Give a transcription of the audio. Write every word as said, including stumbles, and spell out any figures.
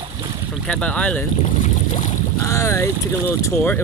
From Cat Ba Island, I took a little tour.